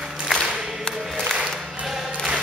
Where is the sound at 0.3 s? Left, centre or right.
Centre.